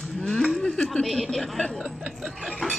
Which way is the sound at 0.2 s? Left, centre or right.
Centre.